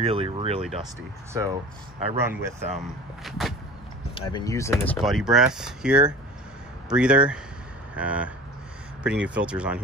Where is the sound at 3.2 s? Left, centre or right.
Centre.